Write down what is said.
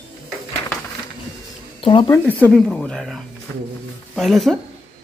थोड़ा प्रिंट इससे भी इम्प्रूव हो जाएगा पहले से।